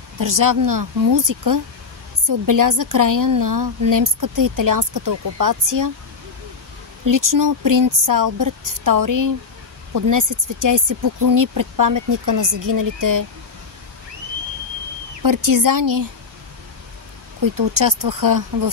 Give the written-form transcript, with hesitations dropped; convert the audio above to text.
Държавна музика се отбеляза края на немската и италианската окупация. Лично принц Алберт II поднесе цветя и се поклони пред паметника на загиналите партизани, които участваха в